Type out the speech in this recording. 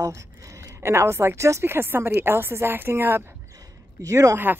And I was like, just because somebody else is acting up, you don't have